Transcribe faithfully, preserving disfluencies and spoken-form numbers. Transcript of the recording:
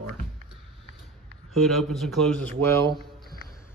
Hood opens and closes well.